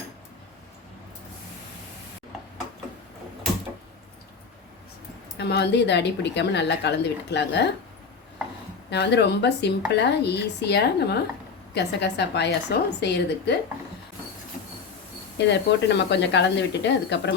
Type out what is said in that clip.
நம்ம வந்து இதை அடி பிடிக்காமல் நல்லா கலந்து விட்டுக்கலாங்க. நான் வந்து ரொம்ப சிம்பிளாக ஈஸியாக நம்ம கசகசா பாயாசம் செய்கிறதுக்கு இதை போட்டு நம்ம கொஞ்சம் கலந்து விட்டுட்டு அதுக்கப்புறம்.